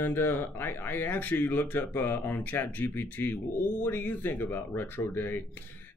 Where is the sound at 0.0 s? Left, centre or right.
Left.